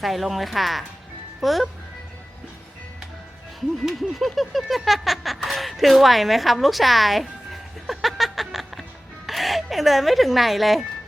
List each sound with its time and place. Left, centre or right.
0.0 s a child's voice: centre
3.8 s a sound: centre
9.2 s speech: centre